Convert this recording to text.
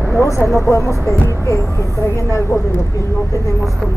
¿No? O sea, no podemos pedir que entreguen algo de lo que no tenemos.